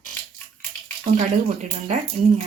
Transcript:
അപ്പം കടുക് പൊട്ടിയിട്ടുണ്ട്. ഇനി ഞാൻ